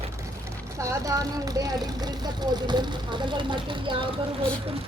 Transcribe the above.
சாதாரண உடை அணிந்திருந்த போதிலும் அவர்கள் மட்டும் யாதொருவருக்கும்.